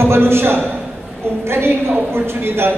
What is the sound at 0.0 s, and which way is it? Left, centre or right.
A man's voice, right.